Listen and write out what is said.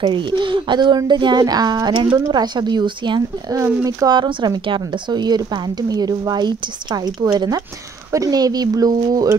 കഴുകി. അതുകൊണ്ട് ഞാൻ 2-3 പ്രാവശ്യം അത് യൂസ് ചെയ്യാൻ മിക്കവാറും ശ്രമിക്കാറുണ്ട്. സോ ഈ ഒരു പാൻറ്റും ഈ ഒരു വൈറ്റ് സ്ട്രൈപ്പ് വരുന്ന ഒരു നേവി ബ്ലൂ.